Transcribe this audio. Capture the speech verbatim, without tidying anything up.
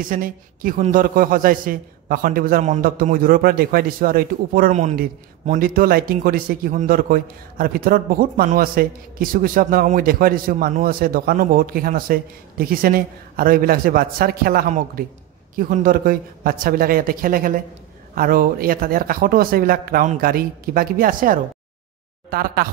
দেখিছেনে কি সুন্দৰকৈ সজাইছে বাসন্তী পূজাৰ মণ্ডপটো? মই দূৰৰ পৰা দেখুৱাই দিছোঁ। আৰু এইটো ওপৰৰ মন্দিৰ, মন্দিৰটোও লাইটিং কৰিছে কি সুন্দৰকৈ। আৰু ভিতৰত বহুত মানুহ আছে, কিছু কিছু আপোনালোকক মই দেখুৱাই দিছোঁ। মানুহ আছে, দোকানো বহুত কেইখন আছে, দেখিছেনে? আৰু এইবিলাক হৈছে বাচ্ছাৰ খেলা সামগ্ৰী, কি সুন্দৰকৈ বাচ্ছাবিলাকে ইয়াতে খেলে খেলে। আৰু ইয়াত ইয়াৰ কাষতো আছে এইবিলাক ৰাউণ্ড গাড়ী কিবা কিবি আছে। আৰু তাৰ কাষ।